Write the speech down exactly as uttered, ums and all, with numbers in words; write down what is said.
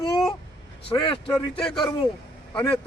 શ્રેષ્ઠ રીતે કરવું અને.